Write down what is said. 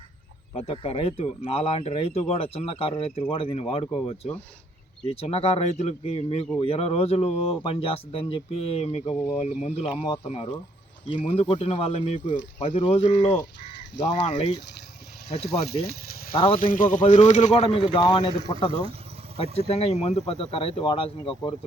ప్రతి ఒక్క రైతు, నాలాంటి రైతు కూడా, చిన్న కారు రైతులు కూడా దీన్ని వాడుకోవచ్చు. ఈ చిన్నకారు రైతులకి మీకు 20 రోజులు పనిచేస్తుందని చెప్పి మీకు వాళ్ళు మందులు అమ్మవుతున్నారు. ఈ మందు కొట్టిన వల్ల మీకు 10 రోజుల్లో దోమ చచ్చిపోద్ది. తర్వాత ఇంకొక 10 రోజులు కూడా మీకు దోమ అనేది పుట్టదు. ఖచ్చితంగా ఈ మందు ప్రతి ఒక్క రైతు వాడాల్సిందిగా కోరుతున్నాను.